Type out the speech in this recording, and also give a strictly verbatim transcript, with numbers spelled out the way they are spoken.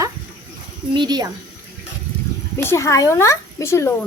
Medium, বেশি হাইও না, বেশি লো।